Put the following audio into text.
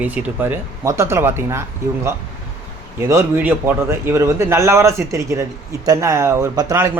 பேசிகிட்டு இருப்பார். மொத்தத்தில் பார்த்தீங்கன்னா இவங்க ஏதோ ஒரு வீடியோ போடுறது, இவர் வந்து நல்லவராக சித்தரிக்கிறது. இத்தனை ஒரு 10 நாளைக்கு.